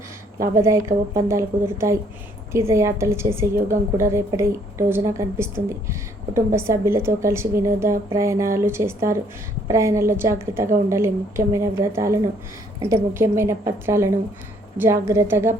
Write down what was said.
లాభదాయక ఒప్పందాలు కుదురుతాయి. తీర్థయాత్రలు చేసే యోగం కూడా రేపటి రోజున కనిపిస్తుంది. కుటుంబ సభ్యులతో కలిసి వినోద ప్రయాణాలు చేస్తారు. ప్రయాణాల్లో జాగ్రత్తగా ఉండాలి. ముఖ్యమైన వ్రతాలను అంటే ముఖ్యమైన పత్రాలను జాగ్రత్తగా.